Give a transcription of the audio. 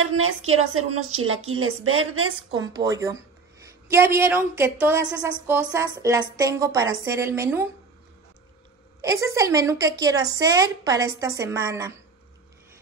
Viernes quiero hacer unos chilaquiles verdes con pollo. Ya vieron que todas esas cosas las tengo para hacer el menú. Ese es el menú que quiero hacer para esta semana.